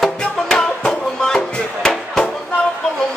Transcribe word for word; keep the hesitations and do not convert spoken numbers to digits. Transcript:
Come on now, follow my lead. Come on now, follow.